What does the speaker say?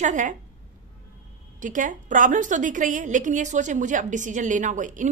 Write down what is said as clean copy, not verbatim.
है, ठीक है, प्रॉब्लम्स तो दिख रही है, लेकिन ये सोचे मुझे अब डिसीजन लेना होगा।